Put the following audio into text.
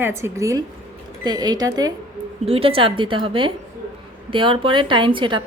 আছে গ্রিল, তো এইটাতে দুইটা চাপ দিতে হবে। দেওয়ার পরে time set up.